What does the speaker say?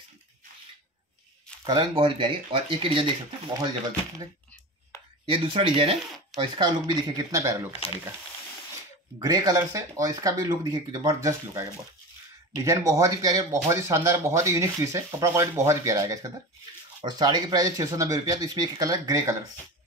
Colour बहुत ही प्यारी है और एक ही डिजाइन देख सकते हैं, बहुत ही जबरदस्त है। ये दूसरा डिजाइन है और इसका लुक भी देखिए कितना प्यारा लुक है साड़ी का, ग्रे कलर से, और इसका भी लुक देखिए जबरदस्त लुक आएगा। बहुत डिजाइन बहुत ही प्यारी है, बहुत ही शानदार, बहुत ही यूनिक पीस है। कपड़ा क्वालिटी बहुत ही प्यारा आएगा इसके अंदर। और साड़ी की प्राइस है 690 रुपया। तो इसमें एक कलर है ग्रे कलर।